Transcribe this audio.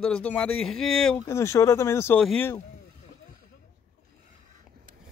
Do Mar e Rio, que não chorou também não sorriu.